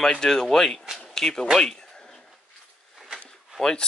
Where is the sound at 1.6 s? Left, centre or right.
Centre.